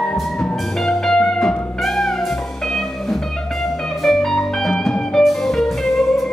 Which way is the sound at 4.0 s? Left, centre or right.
Centre.